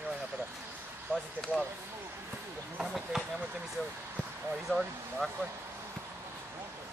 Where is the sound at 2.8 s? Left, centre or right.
Centre.